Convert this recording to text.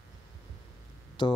তো।